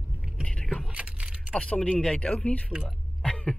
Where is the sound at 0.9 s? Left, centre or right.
Right.